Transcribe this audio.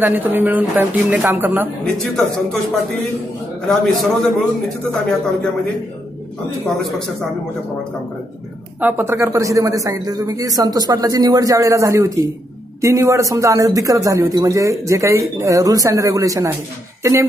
आणि तुम्ही मिळून टीमने काम करणार? निश्चितच संतोष पाटील आणि आम्ही सर्वजण मिळून निश्चितच आम्ही या तालुक्यामध्ये आमच्या काँग्रेस पक्षाचं आम्ही मोठ्या प्रमाणात काम करायचं. पत्रकार परिषदेमध्ये सांगितले तुम्ही की संतोष पाटलाची निवड ज्या वेळेला झाली होती ती निवड समजा अनधिकृत झाली होती, म्हणजे जे काही rules and regulation आहे ते.